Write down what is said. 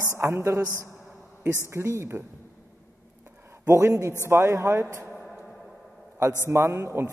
Anderes ist Liebe, worin die Zweiheit als Mann und